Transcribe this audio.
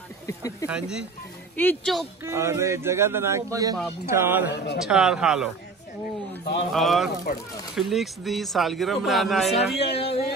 ہاں جی۔ It's okay. اور جگہ دا ناں کی اے؟ چھال ہالو۔ اور فیلکس دی سالگرہ منان آئے آں۔